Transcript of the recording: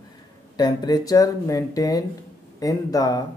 Temperature maintained in the